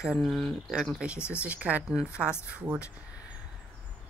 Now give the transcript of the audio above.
Können irgendwelche Süßigkeiten, Fastfood.